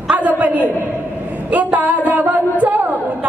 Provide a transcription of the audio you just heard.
आज पनि यता जा भन्छ उता।